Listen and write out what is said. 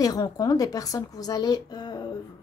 Des rencontres, des personnes que vous allez